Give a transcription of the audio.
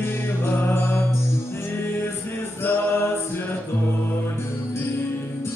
И звезда святой любви.